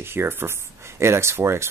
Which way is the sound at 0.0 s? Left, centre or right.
Right.